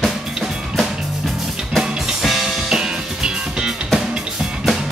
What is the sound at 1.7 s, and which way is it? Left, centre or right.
Music, centre.